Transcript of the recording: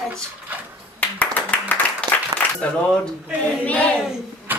The Lord. Amen.